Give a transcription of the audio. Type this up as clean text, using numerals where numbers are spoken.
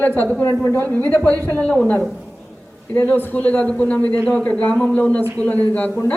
చదువుకున్నటువంటి వాళ్ళు వివిధ పొజిషన్లలో ఉన్నారు. ఇదేదో స్కూల్లో చదువుకున్నాం, ఇదేదో ఒక గ్రామంలో ఉన్న స్కూల్ అనేది కాకుండా.